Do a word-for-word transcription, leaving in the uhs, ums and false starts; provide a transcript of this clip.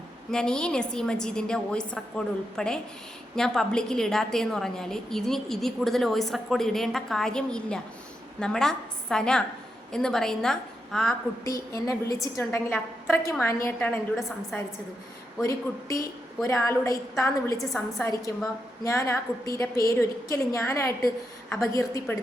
ഞാൻ ഈ നസീം മജീദിന്റെ വോയിസ് റെക്കോർഡ് ഉൾപ്പെടെ ഞാൻ പബ്ലിക്കിൽ ഇടാത്തതെന്ന് പറഞ്ഞാൽ ഇതിന് ഇതിൽ കൂടുതൽ വോയിസ് റെക്കോർഡ് ഇടേണ്ട കാര്യം ഇല്ല. നമ്മുടെ സന എന്ന് പറയുന്ന ആ കുട്ടി എന്നെ വിളിച്ചിട്ടുണ്ടെങ്കിൽ അത്രയ്ക്ക് മാന്യമായിട്ടാണ് എന്റെ കൂടെ സംസാരിച്ചത്. ഒരു കുട്ടി ഒരാളുടെ ഇത്താന്ന് വിളിച്ച് സംസാരിക്കുമ്പോൾ ഞാൻ ആ കുട്ടിയുടെ പേരൊരിക്കലും ഞാനായിട്ട് അപകീർത്തിപ്പെടു.